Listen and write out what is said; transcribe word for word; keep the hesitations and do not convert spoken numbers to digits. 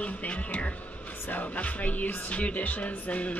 Thing here. So that's what I use to do dishes and